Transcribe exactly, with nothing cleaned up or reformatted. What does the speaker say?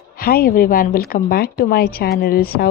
Hi everyone, welcome back to my channel.